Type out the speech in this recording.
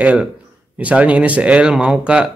Misalnya ini Cl mau ka.